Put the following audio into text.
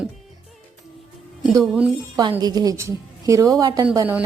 धुवून वांगी घ्यायची. हिरवं वाटण बनवण्यासाठी.